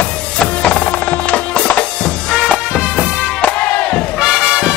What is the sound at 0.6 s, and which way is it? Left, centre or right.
Music, left.